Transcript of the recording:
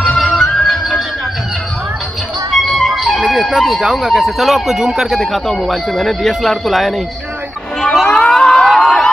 लेकिन इतना दूर जाऊंगा कैसे? चलो आपको जूम करके दिखाता हूँ मोबाइल से, मैंने DSLR तो लाया नहीं।